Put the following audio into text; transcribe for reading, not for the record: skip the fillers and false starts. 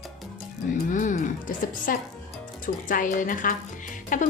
จะแซ่บๆถูกใจเลยนะคะ ถ้า